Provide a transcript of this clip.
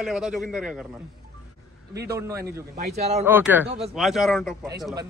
पहले बताओ जोगिंदर क्या करना? We don't know any Joginder. भाईचारा। Okay. भाईचारा ऑन टॉप।